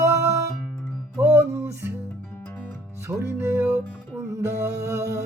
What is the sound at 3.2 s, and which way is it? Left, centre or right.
Music, right.